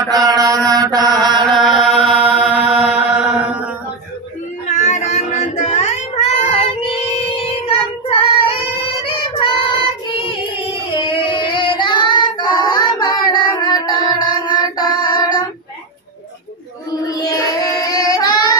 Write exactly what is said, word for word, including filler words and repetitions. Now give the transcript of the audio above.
टाड़ांग ta-da. Marang दाई भागी गमछाए रे भागी रा का बड़ंग टाड़ंग टाड़ंग। ये।